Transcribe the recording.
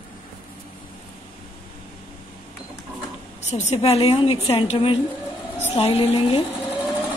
सबसे पहले हम एक सेंटर में सिलाई ले लेंगे।